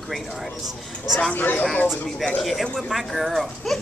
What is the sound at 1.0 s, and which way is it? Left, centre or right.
Speech, centre.